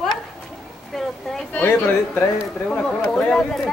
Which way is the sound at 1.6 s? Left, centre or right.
Left.